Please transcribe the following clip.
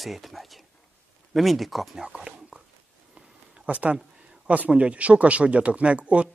Szétmegy. Mert mindig kapni akarunk. Aztán azt mondja, hogy sokasodjatok meg ott,